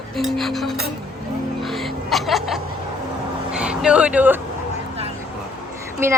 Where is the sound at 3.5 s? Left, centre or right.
Centre.